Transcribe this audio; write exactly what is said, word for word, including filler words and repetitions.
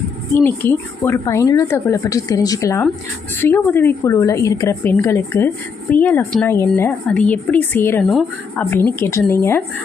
இன்னைக்கு ஒரு பயனுள்ள தகவலை பற்றி தெரிஞ்சுக்கலாம். சுய உதவிக்குழுவில் இருக்கிற பெண்களுக்கு பிஎல்எஃப்னா என்ன, அது எப்படி சேரணும் அப்படின்னு கேட்டிருந்தீங்க.